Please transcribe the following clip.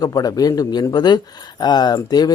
வேண்டும் என்பது தேவை.